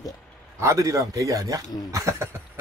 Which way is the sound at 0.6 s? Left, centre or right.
Right.